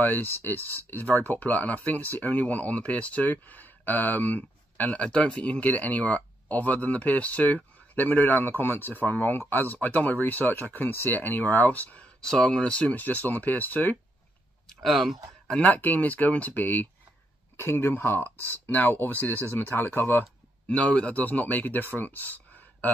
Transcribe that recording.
It's very popular, and I think it's the only one on the PS2. And I don't think you can get it anywhere other than the PS2. Let me know down in the comments if I'm wrong. As I've done my research, I couldn't see it anywhere else, so I'm going to assume it's just on the PS2. And that game is going to be Kingdom Hearts. Now, obviously, this is a metallic cover. No, that does not make a difference.